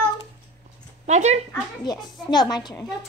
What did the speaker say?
My turn? Yes. No, my turn.